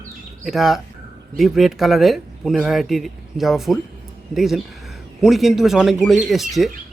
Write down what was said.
এটা deep red কালারের পুনে ভ্যারাইটির জবা ফুল, দেখেছেন কুঁড়ি কিন্তু বেশ অনেকগুলোই এসছে।